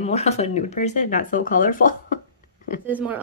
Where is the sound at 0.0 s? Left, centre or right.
Centre.